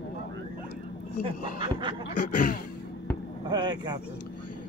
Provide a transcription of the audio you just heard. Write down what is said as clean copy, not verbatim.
All right, Captain.